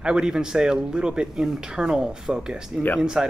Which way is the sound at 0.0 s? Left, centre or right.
Centre.